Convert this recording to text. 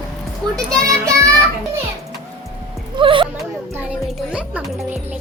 നമ്മൾ മുക്കാലെ വീട്ടിൽ നിന്ന് നമ്മുടെ വീട്ടിലേക്ക്.